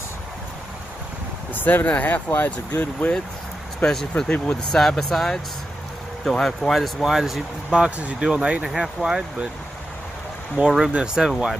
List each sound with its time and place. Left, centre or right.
1.5 s speech: left
3.8 s speech: centre
7.7 s speech: centre
8.6 s speech: centre
10.6 s speech: centre